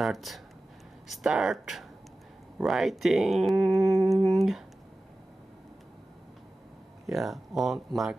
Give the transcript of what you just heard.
Start writing. Yeah, on my.